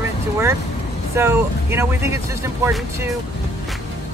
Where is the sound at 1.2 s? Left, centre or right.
Centre.